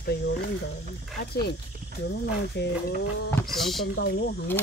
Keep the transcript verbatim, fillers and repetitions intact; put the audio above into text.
Bây giờ luôn rồi. À chị. Giờ nó nói cái lòng tâm tao luôn hả?